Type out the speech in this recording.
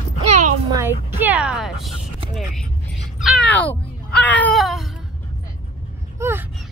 Oh my gosh. Ow! Ah!